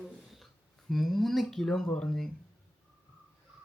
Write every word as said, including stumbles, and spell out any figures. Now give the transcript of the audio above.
മൂന്ന് കിലോ കുറഞ്ഞ്.